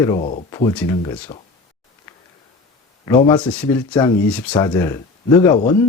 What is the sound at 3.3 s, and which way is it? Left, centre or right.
Speech, centre.